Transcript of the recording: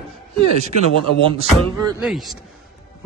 Yeah, it's going to want a once over at least.